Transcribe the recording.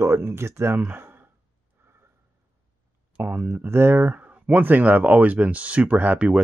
Go ahead and get them on there. One thing that I've always been super happy with